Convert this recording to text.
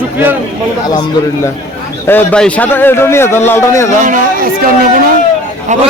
আলহামদুলিল্লাহ। এ ভাই, সাদা এটা নিয়ে যান, লালটা নিয়ে যান। আজকে আর নেবো না, আবার।